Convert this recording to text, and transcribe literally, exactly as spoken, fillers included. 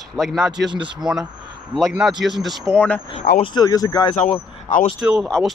Like not using this phone, like not using this phone. I was still using, guys. I was, I was still, I was.